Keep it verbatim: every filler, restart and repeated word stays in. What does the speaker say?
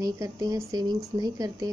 नहीं करते हैं, सेविंग्स नहीं करते हैं।